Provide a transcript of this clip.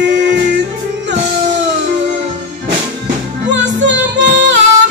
啊，我煞满。